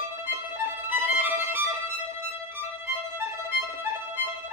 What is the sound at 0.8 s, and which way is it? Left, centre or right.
Music, right.